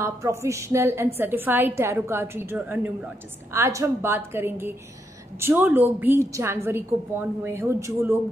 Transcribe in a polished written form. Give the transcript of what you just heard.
Professional and certified tarot card reader और numerologist. आज हम बात करेंगे जो लोग भी जनवरी को बॉर्न हुए हो, जो लोग